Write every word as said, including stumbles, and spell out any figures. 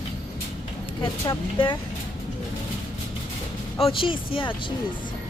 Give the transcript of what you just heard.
Ketchup there. Oh, cheese. Yeah, cheese.